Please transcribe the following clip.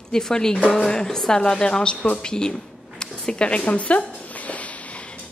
Des fois, les gars, ça leur dérange pas, puis c'est correct comme ça.